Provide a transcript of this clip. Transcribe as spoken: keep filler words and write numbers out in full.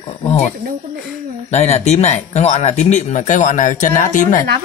Có hột. Đây là tím này, cái ngọn là tím lịm, mà cái ngọn là chân lá tím này.